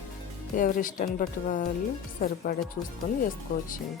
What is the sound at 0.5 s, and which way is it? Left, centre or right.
A woman's voice, left.